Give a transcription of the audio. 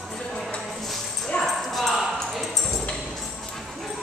Yeah. Ready?